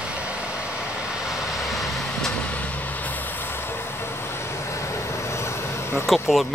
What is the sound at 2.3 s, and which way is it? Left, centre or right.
Vehicle, centre.